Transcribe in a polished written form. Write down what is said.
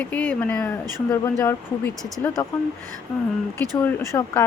থেকেই মানে সুন্দরবন যাওয়ার খুব ইচ্ছে ছিল। তখন কিছু সব।